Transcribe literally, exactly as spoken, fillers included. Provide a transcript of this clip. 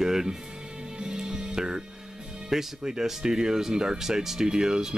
Good. They're basically Death Studios and Dark Side Studios.